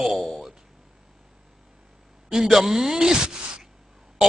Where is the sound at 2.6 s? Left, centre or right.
Right.